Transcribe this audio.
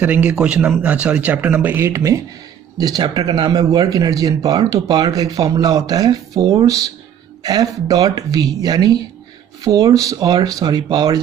करेंगे question number, sorry, chapter number 8 में, जिस चैप्टर का नाम है work, energy and power. तो पावर का एक फार्मूला होता है force F dot V, यानी फोर्स और, sorry, power is